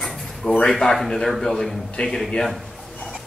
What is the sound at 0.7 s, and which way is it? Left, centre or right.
Speech, centre.